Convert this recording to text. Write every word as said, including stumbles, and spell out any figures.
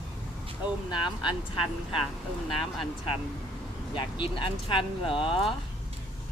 ต้มน้ำอัญชันค่ะ ต้มน้ำอัญชัน อยากกินอัญชันเหรอ?